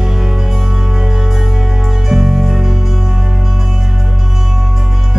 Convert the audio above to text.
(no speech)